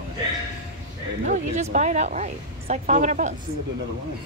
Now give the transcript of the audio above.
No, you just buy it outright. It's like $500. You do another line.